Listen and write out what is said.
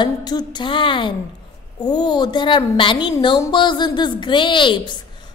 1 to 10. Oh, there are many numbers in these grapes.